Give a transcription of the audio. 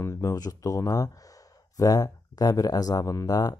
mövcudluğuna və qəbir əzabında.